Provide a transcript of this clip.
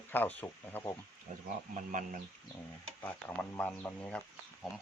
ข้าวสุกนะครับผม เอาเฉพาะมัน นี่ตักเอามันๆวันนี้ครับห